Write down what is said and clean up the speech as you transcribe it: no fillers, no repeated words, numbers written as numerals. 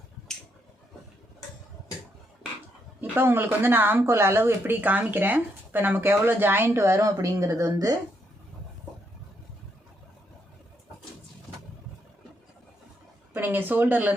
இப்போ உங்களுக்கு வந்து நான் ஆம்கோல் அளவு எப்படி காமிக்கிறேன். இப்போ நமக்கு எவ்வளோ ஜாயிண்ட் வரும் அப்படிங்கிறது வந்து இப்போ நீங்கள் ஷோல்டர்லேருந்து.